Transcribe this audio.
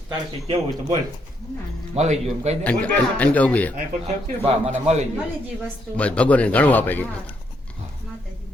તારે કંઈ કેવું હોય તો બોલ. મળી ગયું એમ કહી દે. અને કે ઊભી રહે. અહીં પર છે. બા, મને મળી ગયું. મળી ગઈ વસ્તુ. બસ, ભગવાન ઘણું આપે કે. માતાજી.